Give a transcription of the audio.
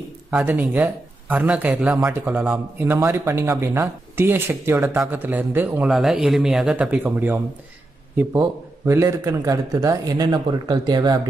அதை நீங்கள் அருணா கயிறில் மாட்டிக்கொள்ளலாம். இந்த மாதிரி பண்ணிங்க அப்படின்னா தீய சக்தியோட தாக்கத்திலிருந்து உங்களால் எளிமையாக தப்பிக்க முடியும். இப்போது வெள்ளெருக்கனுக்கு அடுத்ததாக என்னென்ன பொருட்கள் தேவை?